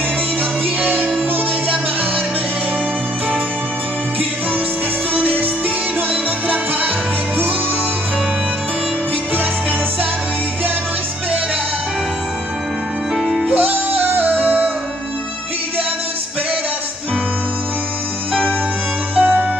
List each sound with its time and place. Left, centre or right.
0.7 s music: right
5.1 s music: right
9.3 s music: right
13.1 s music: centre
13.5 s music: right
19.1 s music: right